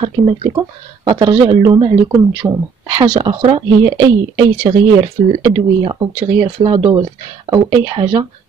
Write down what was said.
كما قلت لكم غترجع اللومه عليكم نتوما. حاجة أخرى هي اي تغيير في الأدوية أو تغيير في la dose أو اي حاجة.